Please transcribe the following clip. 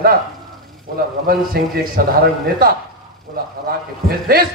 ना, ओला रमन सिंह जी एक साधारण नेता, ओला हरा के भेज दिस।